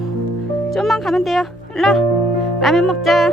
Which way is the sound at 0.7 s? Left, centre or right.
Centre.